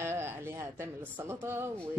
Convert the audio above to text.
عليها تعمل السلطة.